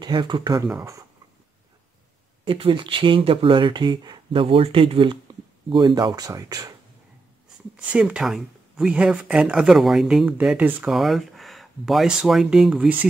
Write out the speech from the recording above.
Have to turn off. It will change the polarity, the voltage will go in the outside. Same time, we have another winding that is called bias winding, VCC.